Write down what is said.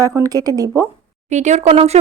এখন কেটে দিব। ভিডিওর কোনো অংশ।